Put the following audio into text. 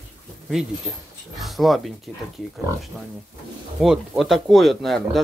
Видите? Слабенькие такие, конечно, они. Вот такой вот, наверное.